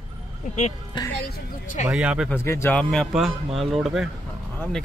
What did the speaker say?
भाई यहाँ पे फंस गए जाम में आपा माल रोड पे। हम।